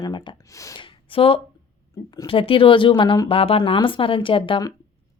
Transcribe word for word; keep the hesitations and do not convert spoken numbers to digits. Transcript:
అనమాట. సో ప్రతిరోజు మనం బాబా నామస్మరణ చేద్దాం.